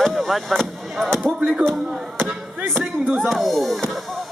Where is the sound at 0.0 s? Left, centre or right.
Centre.